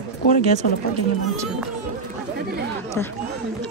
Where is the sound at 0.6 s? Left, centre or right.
Left.